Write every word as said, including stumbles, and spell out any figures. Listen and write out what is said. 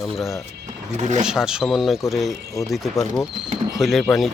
আমরা বিভিন্ন সার সমন্বয় করে ও দিতে পারবো, খৈলের পানি।